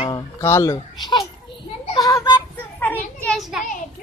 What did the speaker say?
కాళ్ళు. Super hit చేసిన.